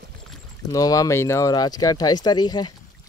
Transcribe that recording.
9वां महीना और आज का 28 तारीख है।